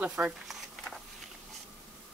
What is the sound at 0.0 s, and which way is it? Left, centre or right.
Speech, centre.